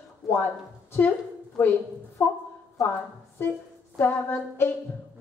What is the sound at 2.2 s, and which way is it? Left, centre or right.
Speech, left.